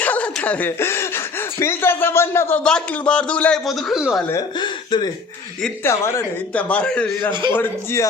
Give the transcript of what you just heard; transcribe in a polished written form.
ತಾನೆ ಫಿಲ್ಟರ್ ಬಣ್ಣಪ್ಪ ಬಾಕಿಲ್ ಬಾರ್ದು ಉಲಾಯ್ ಪೋದು ಕುಲ್ವಾಲೆ. ಇತ್ತ ಬರಡು, ಇತ್ತ ಬರಡು ಕೊರ್ಜಿಯ.